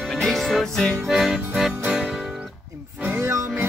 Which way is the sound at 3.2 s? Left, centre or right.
Right.